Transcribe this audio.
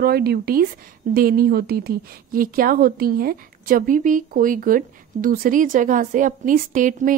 Duties देनी होती थी। ये क्या होती हैं, जब भी कोई गुड दूसरी जगह से अपनी स्टेट में।